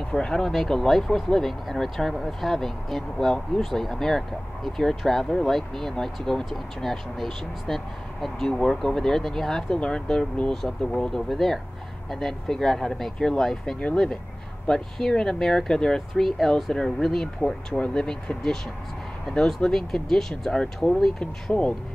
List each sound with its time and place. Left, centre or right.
0.1 s speech: centre